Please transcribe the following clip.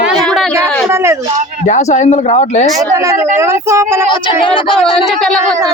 Gas 500కు రావట్లే.